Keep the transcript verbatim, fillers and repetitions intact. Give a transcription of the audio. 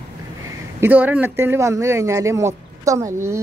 ഇത് ഒരെണ്ണത്തിൽ വന്നു കഴിഞ്ഞാൽ മൊത്തം.